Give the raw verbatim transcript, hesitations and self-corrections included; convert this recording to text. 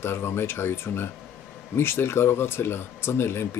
Տարվա մեջ հայությունը միշտ էլ կարողացել է ծնել այնպիսի։